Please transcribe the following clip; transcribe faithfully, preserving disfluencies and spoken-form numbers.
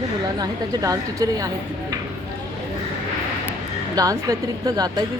मुलांना आहे, त्यांचे डान्स टीचरही आहेत तिथे. डान्स व्यतिरिक्त गाताही.